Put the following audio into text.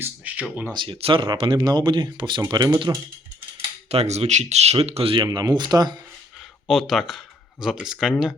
Що у нас є царапини на ободі по всьому периметру. Так звучить швидкоз'ємна муфта. Отак затискання.